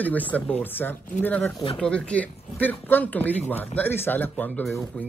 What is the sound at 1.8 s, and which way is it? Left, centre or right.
Speech, left.